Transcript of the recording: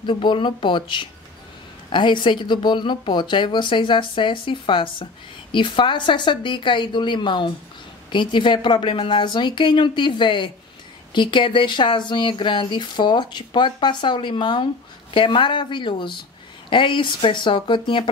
Do bolo no pote. A receita do bolo no pote. Aí vocês acessem e façam. E faça essa dica aí do limão. Quem tiver problema nas unhas e quem não tiver, que quer deixar as unhas grandes e forte, pode passar o limão, que é maravilhoso. É isso, pessoal, que eu tinha.